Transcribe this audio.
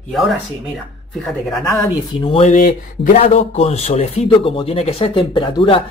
Y ahora sí, mira, fíjate, Granada 19 grados con solecito, como tiene que ser, temperatura